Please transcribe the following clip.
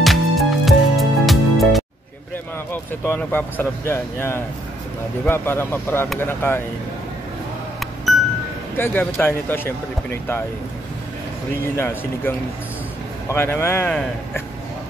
Siyempre mga kops, ito ang nagpapasarap dyan. Yan. Diba? Para maparami ka ng kain. Gagamit tayo nito, siyempre Pinoy tayo. Original, sinigang mix. Baka naman.